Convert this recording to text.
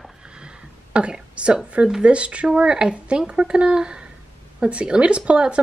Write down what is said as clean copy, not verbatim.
Okay, so for this drawer, I think we're gonna, let's see, let me just pull out some